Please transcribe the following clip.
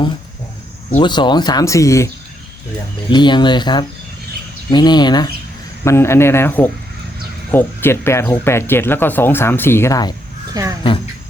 โอ้2 3 4 เรียงเลย เรียงเลยครับ ไม่แน่นะ มันอันนี้อะไรนะ6 6 7 8 6 8 7แล้วก็2 3 4ก็ได้ ใช่ อ่ะ